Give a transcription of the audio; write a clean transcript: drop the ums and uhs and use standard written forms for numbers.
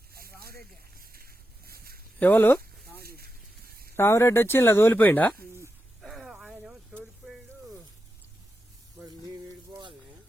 ఎవరు? రామిరెడ్డి వచ్చి ఇలా తోలిపోయిండా? ఆయన తోలిపోయాడు. మరి మేము వెళ్ళిపోవాలి.